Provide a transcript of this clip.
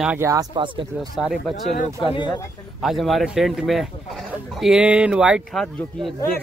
यहाँ के आसपास के थे सारे बच्चे लोग का जो है आज हमारे टेंट में इनवाइट था, जो कि।